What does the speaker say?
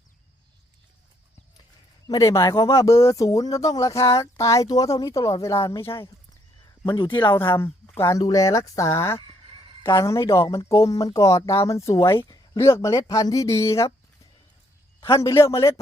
ไม่ได้หมายความว่าเบอร์0จะต้องราคาตายตัวเท่านี้ตลอดเวลาไม่ใช่ครับ มันอยู่ที่เราทำการดูแลรักษา การทำให้ดอกมันกลมมันกอดดาวมันสวย เลือกเมล็ดพันธุ์ที่ดีครับ ท่านไปเลือกเมล็ด